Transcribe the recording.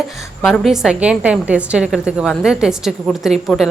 மறுபடியும் second time test எடுக்கிறதுக்கு வந்து டெஸ்ட்டுக்கு கொடுத்து ரிப்போர்ட்.